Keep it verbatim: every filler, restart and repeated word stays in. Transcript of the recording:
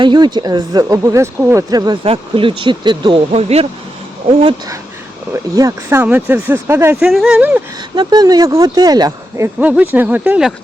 Дають, з- обов'язково треба заключити договір. От як саме це все складається, я не знаю, ну, напевно, як в готелях, як в обичних готелях.